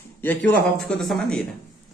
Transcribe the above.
E aqui o lavabo ficou dessa maneira.